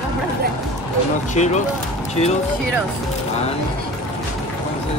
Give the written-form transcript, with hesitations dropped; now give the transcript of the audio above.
Unos Cheetos. Cheetos. And, ¿cómo se